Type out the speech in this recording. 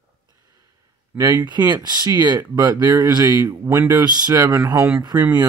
Now you can't see it, but there is a Windows 7 Home Premium